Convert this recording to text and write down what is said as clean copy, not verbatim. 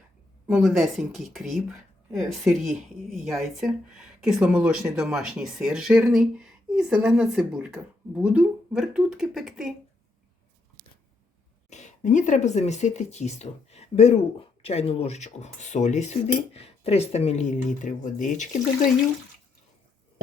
Молодесенький кріп, сирі яйця, кисломолочний домашній сир жирний і зелена цибулька. Буду вертутки пекти. Мені треба замісити тісто. Беру чайну ложечку солі сюди, 300 мл водички додаю.